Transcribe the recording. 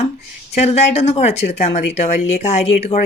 ചെറുതായിട്ടൊന്ന് കുഴച്ചെടുത്താൽ മതി കേട്ടോ. വലിയ കാര്യമായിട്ട്.